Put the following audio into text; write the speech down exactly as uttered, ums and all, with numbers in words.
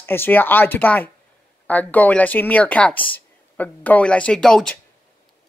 As we are to buy. I go, let's say meerkats. I go, let's say goat.